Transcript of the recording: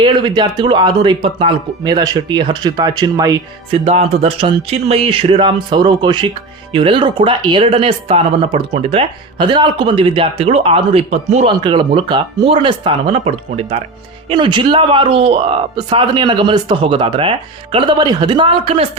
7 ವಿದ್ಯಾರ್ಥಿಗಳು 624. ಮೇಧಾ ಶೆಟ್ಟಿ, ಹರ್ಷಿತಾ, ಚಿನ್ಮಯ್, ಸಿದ್ಧಾಂತ್, ದರ್ಶನ್, ಚಿನ್ಮಯಿ, ಶ್ರೀರಾಮ್, ಸೌರವ್ ಕೌಶಿಕ್ ಇವರೆಲ್ಲರೂ ಕೂಡ ಎರಡನೇ ಸ್ಥಾನವನ್ನು ಪಡೆದುಕೊಂಡಿದ್ರೆ, 14 ಮಂದಿ ವಿದ್ಯಾರ್ಥಿಗಳು 623 ಅಂಕಗಳ ಮೂಲಕ ಮೂರನೇ ಸ್ಥಾನವನ್ನು ಪಡೆದುಕೊಂಡಿದ್ದಾರೆ. ಇನ್ನು ಜಿಲ್ಲಾವಾರು ಸಾಧನೆಯನ್ನು ಗಮನಿಸ್ತಾ ಹೋಗೋದಾದ್ರೆ, ಕಳೆದ ಬಾರಿ 14ನೇ.